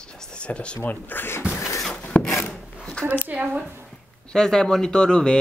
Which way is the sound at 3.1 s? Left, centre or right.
Right.